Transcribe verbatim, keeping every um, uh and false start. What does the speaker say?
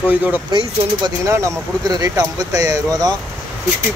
So இதோட price வந்து பார்த்தீங்கன்னா நம்ம கொடுக்குற ரேட்டு ஐம்பத்தாயிரம் ரூபா தான். ஃபிஃப்டி.